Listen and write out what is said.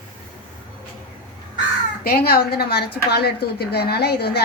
தேங்காய் வந்து நம்ம அரைச்சி பால் எடுத்து ஊற்றிருக்கிறதுனால இது வந்து.